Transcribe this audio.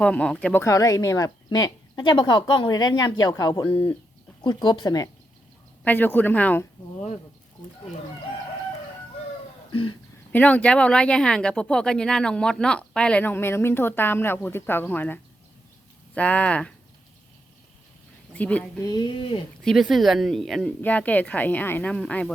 พร้อมออกจะบ่เข้าแล้วอีแม่ว่าแม่ถ้าจะบ่เข้ากล้องบ่ได้ยามเกี่ยวเขาผล ขุดกบซะแม่ ไผสิไปขุดนำเฮา โอ้ยกูเอง พี่น้องจ้าเว้าหลายอย่าห่างกับพ่อๆกันอยู่หน้าน้องมอดเนาะไปเลยน้องแม่น้องมินโทรตามแล้วผู้ติดข่าวก็หอยนะ จ้า สิไป สบายดี สิไปซื้ออันยาแก้ไขให้อ้ายนำอ้ายบ่